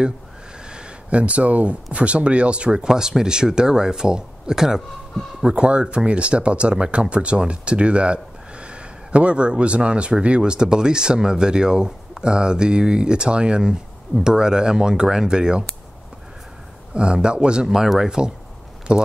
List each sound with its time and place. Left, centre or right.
0.7 s speech: centre
5.5 s speech: right
16.9 s speech: centre
17.6 s speech: centre